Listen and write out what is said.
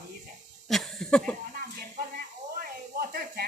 เอาน้ำเย็นก่อนนะโอ้ย water แข็ง